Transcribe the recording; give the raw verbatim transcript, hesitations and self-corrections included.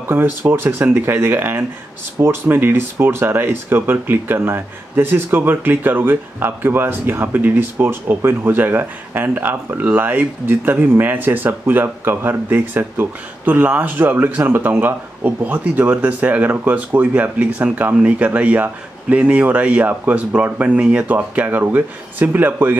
आपको हमें sports section दिखाई देगा एंड स्पोर्ट्स में डीडी स्पोर्ट्स आ रहा है, इसके ऊपर क्लिक करना है। जैसे इसके ऊपर क्लिक करोगे आपके पास यहाँ पे DD sports open हो जाएगा एंड आप लाइव जितना भी मैच है सब कुछ आप कवर देख सकते हो। तो लास्ट जो एप्लीकेशन बताऊंगा वो बहुत ही ज़बरदस्त है। अगर आपके पास कोई भी एप्लीकेशन काम नहीं कर रहा है या प्ले नहीं हो रहा है या आपके पास ब्रॉडबैंड नहीं है तो आप क्या करोगे, सिंपली आपको।